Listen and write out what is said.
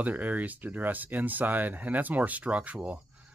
Other areas to address inside, and that's more structural.